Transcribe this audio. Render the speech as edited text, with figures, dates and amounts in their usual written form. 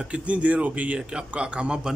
कितनी देर हो गई है कि आपका अकामा बन?